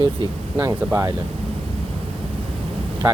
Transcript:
Music นั่งสบายเลย